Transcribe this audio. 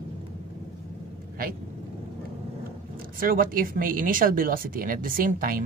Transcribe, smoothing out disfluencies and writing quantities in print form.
Right? Sir, what if may initial velocity and at the same time